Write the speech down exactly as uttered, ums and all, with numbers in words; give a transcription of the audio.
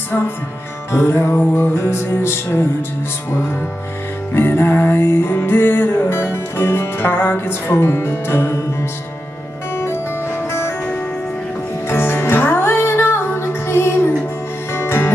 Something, but I wasn't sure just what. Man, I ended up with pockets full of dust. I went on to Cleveland.